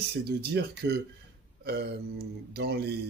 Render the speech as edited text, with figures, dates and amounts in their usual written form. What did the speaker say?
C'est de dire que dans les